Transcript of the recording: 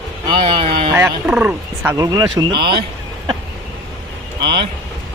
আয় আয় আয়। আয়, ছাগলগুলো সুন্দর। আয় আয়।